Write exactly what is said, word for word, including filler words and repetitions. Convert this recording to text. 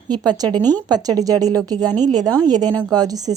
ఈ పచ్చడిని పచ్చడి జడిలోకి కానీ లేదా ఏదైనా గాజు.